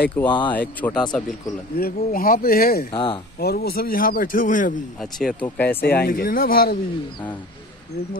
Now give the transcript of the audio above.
एक वहाँ एक छोटा सा बिल्कुल है। ये वो वहाँ पे है। हाँ। और वो सब यहाँ बैठे हुए हैं अभी। अच्छे, तो कैसे आएंगे? निकले ना बाहर अभी। हाँ। एक।